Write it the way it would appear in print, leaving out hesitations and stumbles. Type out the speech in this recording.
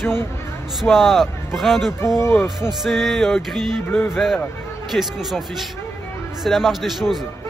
Soit brun de peau, foncé, gris, bleu, vert. Qu'est-ce qu'on s'en fiche? C'est la marche des choses.